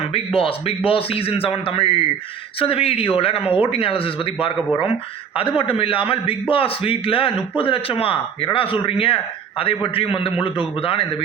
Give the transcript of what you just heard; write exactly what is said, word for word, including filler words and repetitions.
Bigg Boss Bigg Boss season seven Tamil. So இந்த வீடியோவில் நம்ம ஓட்டிங் அனாலிசிஸ் பற்றி பார்க்க போகிறோம். அது மட்டும் இல்லாமல் பிக் பாஸ் வீட்டில் முப்பது லட்சமா, என்னடா சொல்கிறீங்க? அதை பற்றியும் வந்து முழு தொகுப்பு தான் இந்த.